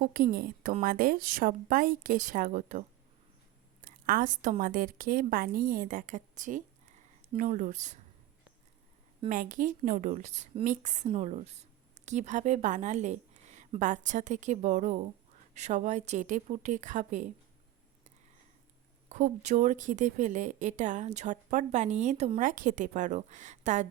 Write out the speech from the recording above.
কুকিংয়ে তোমাদের সবাইকে স্বাগত। আজ তোমাদেরকে বানিয়ে দেখাচ্ছি noodles, Maggi noodles, mix noodles. কিভাবে বানালে বাচ্চা থেকে বড় সবাই চেটে পুটে খাবে। খুব জোর খিদে পেলে এটা ঝটপট বানিয়ে তোমরা খেতে পারো। তার।